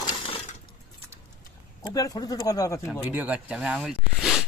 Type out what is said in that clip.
Copy আর ছোট ছোট করা দরকার ছিল। ভিডিও করছি আমি আঙুল।